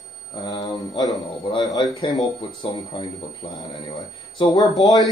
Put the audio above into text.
I don't know, but I came up with some kind of a plan anyway. So we're boiling.